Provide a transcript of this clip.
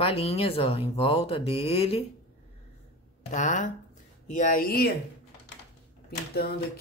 Palhinhas, ó, em volta dele, tá? E aí, pintando aqui.